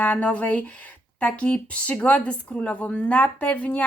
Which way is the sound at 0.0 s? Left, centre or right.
Centre.